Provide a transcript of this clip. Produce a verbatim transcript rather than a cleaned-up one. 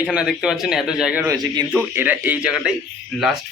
এখানে দেখতে পাচ্ছেন এত জায়গা রয়েছে, কিন্তু এরা এই জায়গাটাই লাস্ট।